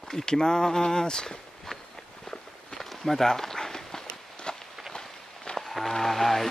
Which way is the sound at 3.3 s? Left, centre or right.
Centre.